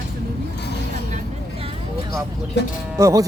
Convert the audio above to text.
ขอบคุณ เออผม